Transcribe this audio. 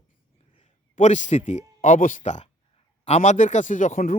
পরিস্থিতি, অবস্থা। আমাদের কাছে যখন।